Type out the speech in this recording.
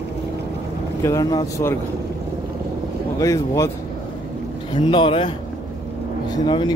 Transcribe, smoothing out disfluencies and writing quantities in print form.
केदारनाथ स्वर्ग। और गाइस बहुत ठंडा हो रहा है, पसीना भी।